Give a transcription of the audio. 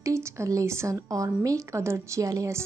Teach a lesson or make others jealous.